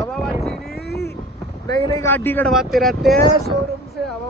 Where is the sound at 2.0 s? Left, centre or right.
Centre.